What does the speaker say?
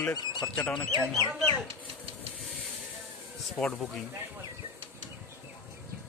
খরচাটা অনেক কম হয়, স্পট বুকিং।